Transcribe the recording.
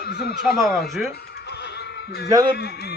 Bizim çam ağacı. Yani.